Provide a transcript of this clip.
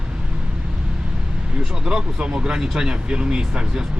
Już od roku są ograniczenia w wielu miejscach w związku